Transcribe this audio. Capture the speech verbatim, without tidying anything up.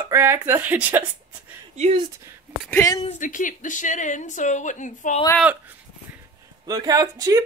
Rack that I just used pins to keep the shit in so it wouldn't fall out. Look how cheap.